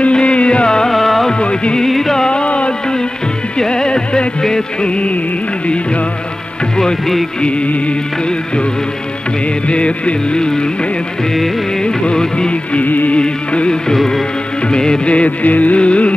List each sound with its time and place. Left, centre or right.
0.1 s music: left
0.7 s music: centre
0.9 s music: centre
1.4 s music: left
1.9 s music: centre
2.2 s music: left
3.5 s music: centre
9.7 s music: left
11.8 s music: left
12.8 s music: left
13.1 s music: left
13.9 s music: centre
14.7 s music: left
15.1 s music: left